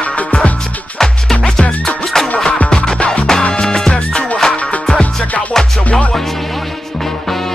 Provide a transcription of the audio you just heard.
To touch, just too hot, just too hot to touch. I got what you want.